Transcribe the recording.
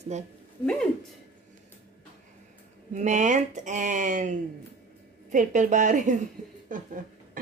Mint. Mint and filfil barid.